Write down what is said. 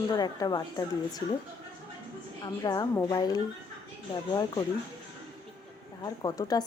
সুন্দর একটা বার্তা দিয়েছিল। আমরা মোবাইল ব্যবহার করি, তার কতটা।